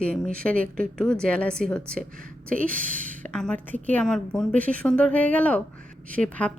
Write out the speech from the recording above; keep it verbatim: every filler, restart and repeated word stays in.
মিশার একটু একটু জেলাসি হচ্ছে যে ইস, আমার থেকে আমার বোন বেশি সুন্দর হয়ে গেল। সে ভাব।